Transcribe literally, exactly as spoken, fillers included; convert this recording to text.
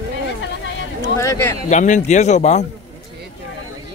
Ya me empiezo, va.